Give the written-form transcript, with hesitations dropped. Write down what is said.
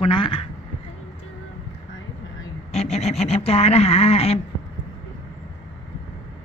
Của nó. Em ca đó hả em?